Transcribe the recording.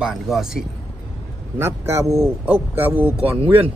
Bản G xịn, nắp cabo, ốc cabo còn nguyên.